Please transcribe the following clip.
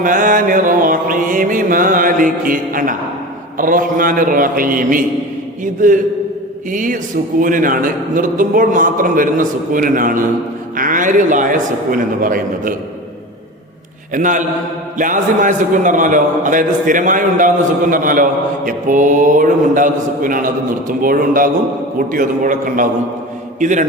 Rahimi Maliki അണ റഹ്മാനിർ റഹീമി. ഇത് ഈ സുക്കൂനിനാണ്, നിർത്തുമ്പോൾ മാത്രം വരുന്ന സുക്കൂനിനാണ് ആരിളായ സുക്കൂൻ എന്ന് പറയുന്നത്. എന്നാൽ ലാസിമായ സുക്കൂൻ എന്ന് പറഞ്ഞാലോ, അതായത് സ്ഥിരമായി ഉണ്ടാകുന്ന സുക്കൂൻ എന്ന് പറഞ്ഞാലോ, എപ്പോഴും ഉണ്ടാകുന്ന സുക്കൂനാണ്. അത് നിർത്തുമ്പോഴും ഉണ്ടാകും, കൂട്ടി ഓതുമ്പോഴൊക്കെ ഉണ്ടാകും. ഇത്.